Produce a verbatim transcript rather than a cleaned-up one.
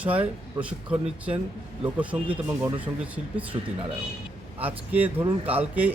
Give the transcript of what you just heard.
বিষয়ে প্রশিক্ষণ নিচ্ছেন লোকসঙ্গীত এবং গণসঙ্গীত শিল্পী শ্রুতি নারায়ণ। আজকে ধরুন কালকে।